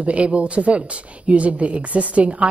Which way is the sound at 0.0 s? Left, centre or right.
Right.